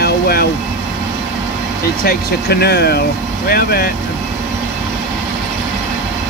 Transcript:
Well, it takes a canal. We have a